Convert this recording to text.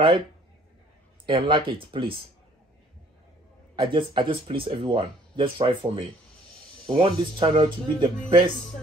And like it, please. I just please everyone. Just try for me. I want this channel to be the best.